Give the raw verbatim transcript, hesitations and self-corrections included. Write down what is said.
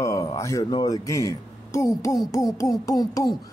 Uh, I hear noise again. Boom, boom, boom, boom, boom, boom.